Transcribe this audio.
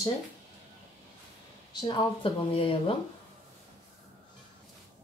Şimdi alt tabanı yayalım.